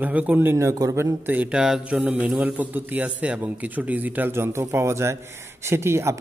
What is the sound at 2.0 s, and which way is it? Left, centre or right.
A man's voice, right.